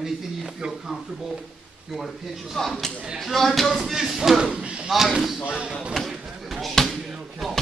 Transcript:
Anything you feel comfortable, you want to pinch us out. Drive those knees through. Nice.